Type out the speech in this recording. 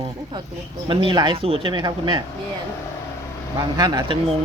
มันเข้าตรงๆ มันมีหลายสูตรใช่ไหมครับคุณแม่ แม่น บางท่านอาจจะงง